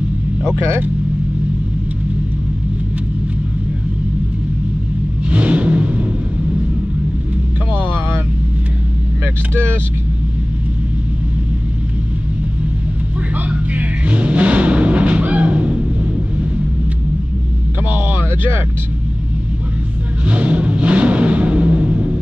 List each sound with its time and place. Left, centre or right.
5.3 s vehicle: right
7.7 s vehicle: right
13.5 s music: right
17.8 s a sound: right
20.2 s vehicle: right